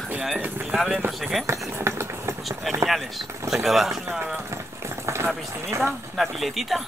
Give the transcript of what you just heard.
En Vinales, no sé qué. En Viñales. Venga, va. Una piscinita, una piletita.